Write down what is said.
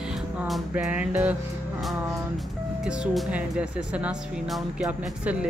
Brand के suit हैं, जैसे सना सफीना, उनके आपने अक्सर।